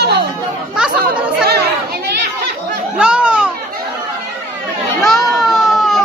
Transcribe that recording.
Pasa ko na lang sa'yo. Blow! Blow!